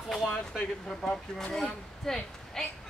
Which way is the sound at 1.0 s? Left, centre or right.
Left.